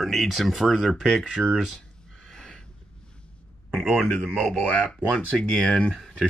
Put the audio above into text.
Or need some further pictures. I'm going to the mobile app once again to